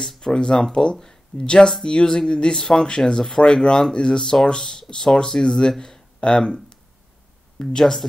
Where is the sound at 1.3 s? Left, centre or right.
Left.